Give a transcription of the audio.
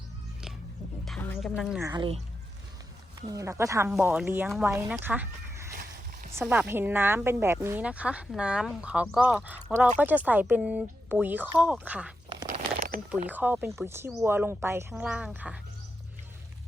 ทางนั้นกำลังหนาเลย นี่เราก็ทำบ่อเลี้ยงไว้นะคะ สำหรับเห็นน้ำเป็นแบบนี้นะคะ น้ำของเขาก็ของเราก็จะใส่เป็นปุ๋ยคอกค่ะ เป็นปุ๋ยคอกเป็นปุ๋ยขี้วัวลงไปข้างล่างค่ะ